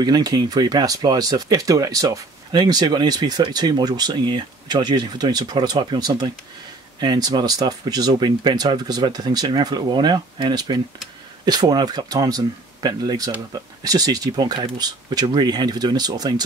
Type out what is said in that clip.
Linking for your power supplies, you have to do that yourself. And you can see I've got an ESP32 module sitting here, which I was using for doing some prototyping on something, and some other stuff, which has all been bent over because I've had the thing sitting around for a little while now, and it's fallen over a couple of times and bent the legs over, but it's just these DuPont cables, which are really handy for doing this sort of thing.